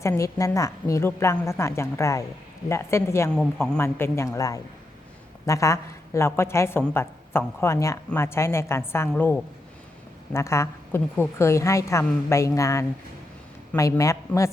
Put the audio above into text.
ชนิดนั้นนะมีรูปร่างลักษณะอย่างไร และเส้นทแยงมุมของมันเป็นอย่างไร นะคะ เราก็ใช้สมบัติ2ข้อนี้มาใช้ในการสร้างรูป นะคะ คุณครูเคยให้ทำใบงาน mind map เมื่อ